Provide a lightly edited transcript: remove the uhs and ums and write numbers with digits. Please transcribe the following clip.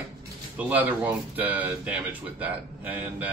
The leather won't damage with that. And